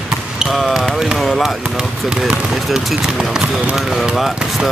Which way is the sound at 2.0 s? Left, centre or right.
Centre.